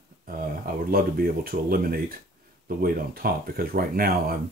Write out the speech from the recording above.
I would love to be able to eliminate the weight on top, because right now I'm